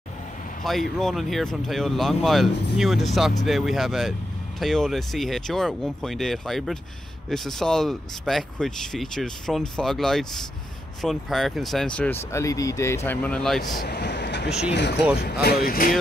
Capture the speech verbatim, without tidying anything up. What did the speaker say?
Hi, Ronan here from Toyota Long Mile. New into stock today we have a Toyota C H R one point eight hybrid. It's a solid spec which features front fog lights, front parking sensors, L E D daytime running lights, machine cut alloy wheels.